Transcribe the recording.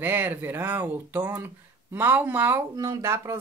Verão, outono. Mal, mal não dá pra